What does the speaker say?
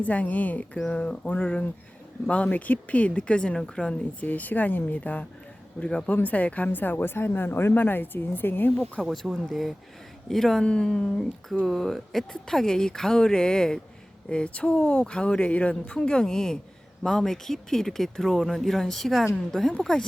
굉장히 오늘은 마음에 깊이 느껴지는 그런 이제 시간입니다. 우리가 범사에 감사하고 살면 얼마나 이제 인생이 행복하고 좋은데 이런 애틋하게 이 가을에 초가을에 이런 풍경이 마음에 깊이 이렇게 들어오는 이런 시간도 행복한.